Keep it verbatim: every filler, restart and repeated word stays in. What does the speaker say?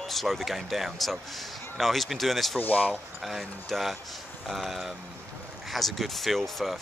Slow the game down. So, you know, he's been doing this for a while and uh, um, has a good feel for.